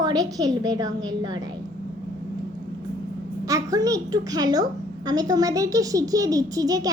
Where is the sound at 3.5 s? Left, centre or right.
Centre.